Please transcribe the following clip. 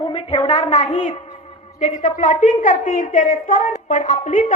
भूमी ठेवणार नाहीत. ते तिथं प्लॉटिंग करतील, ते रेस्टॉरंट, पण आपली.